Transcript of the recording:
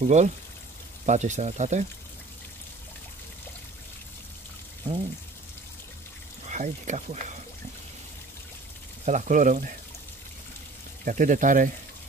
Gol, pace și sănătate. Hai de capul. Ăla acolo rămâne. E atât de tare.